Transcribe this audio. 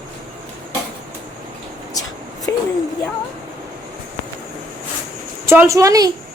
Fail দিয়া। চল সুহানি।